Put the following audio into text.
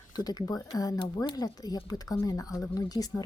Тут якби на вигляд якби тканина, але воно дійсно.